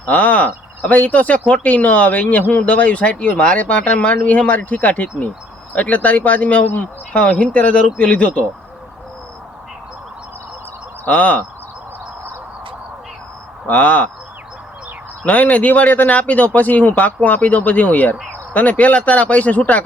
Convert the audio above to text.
હા, હવે એ તો છે ખોટી ન હવે અહીંયા હું દવાઈ સાટી હોય, મારે પાંટા માંડવી હે મારી ઠીકા ઠીકની, એટલે તારી પાસે મેં 70,000 રૂપિયા લીધો તો. હા હા, નહીં નહીં, દિવાળીએ તને આપી દઉં, પછી હું પાક્કું આપી દઉં, પછી હું યાર તને પેલા તારા પૈસા છૂટા.